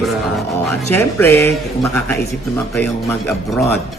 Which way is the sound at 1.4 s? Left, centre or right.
Centre.